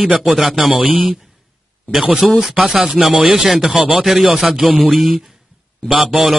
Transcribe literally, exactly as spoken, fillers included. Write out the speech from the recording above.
به قدرت نمایی، به خصوص پس از نمایش انتخابات ریاست جمهوری و بالا.